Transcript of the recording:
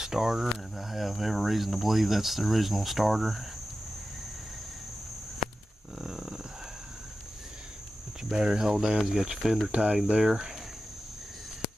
Starter, and I have every reason to believe that's the original starter. Got your battery hold downs, you got your fender tag there.